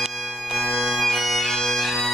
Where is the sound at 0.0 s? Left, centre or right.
Centre.